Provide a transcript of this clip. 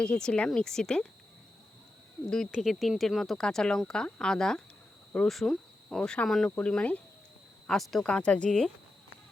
রেখেছিলাম মিক্সিতে 2 থেকে 3টের মতো কাঁচা লঙ্কা, আদা, রসুন ও সামান্য পরিমাণে আস্ত কাঁচা জিরে।